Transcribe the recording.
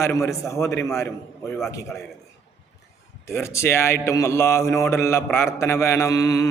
ഒരു സഹോദരിമാരും ഒഴിവാക്കി കളയരുത്. തീർച്ചയായിട്ടും അള്ളാഹുവിനോടുള്ള പ്രാർത്ഥന വേണം.